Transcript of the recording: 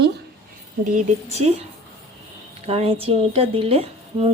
দিয়ে দিচ্ছি, কারণ এই চিনিটা দিলে।